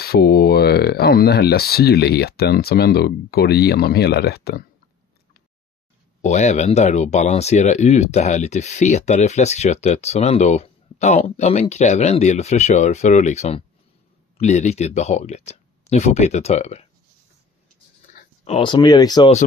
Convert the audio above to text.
Få, ja, den här lilla syrligheten som ändå går igenom hela rätten. Och även där då balansera ut det här lite fetare fläskköttet som ändå, ja, men kräver en del fräschör för att liksom bli riktigt behagligt. Nu får Peter ta över. Ja, som Erik sa så.